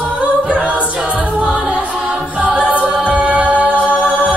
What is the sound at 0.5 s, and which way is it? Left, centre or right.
A capella, right.